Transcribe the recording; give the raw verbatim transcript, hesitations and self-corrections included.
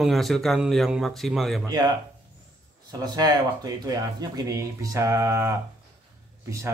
Menghasilkan yang maksimal ya, Pak. Ya, selesai waktu itu ya, artinya begini, bisa bisa.